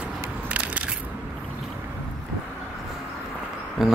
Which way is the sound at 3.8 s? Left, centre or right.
Centre.